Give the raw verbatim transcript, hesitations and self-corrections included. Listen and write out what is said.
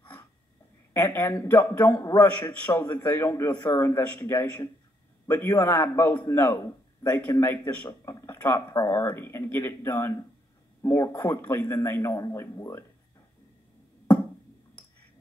And, and don't, don't rush it so that they don't do a thorough investigation. But you and I both know they can make this a, a top priority and get it done more quickly than they normally would.